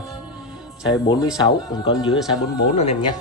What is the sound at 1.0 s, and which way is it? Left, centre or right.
Speech, centre.